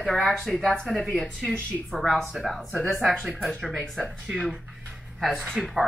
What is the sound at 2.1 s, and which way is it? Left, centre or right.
Speech, centre.